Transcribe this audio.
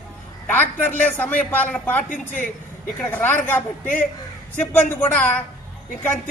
డాక్టర్లే సమయపాలన పాటించి ఇక్కడికి రారు కాబట్టి సిబ్బంది కూడా ఇంకా.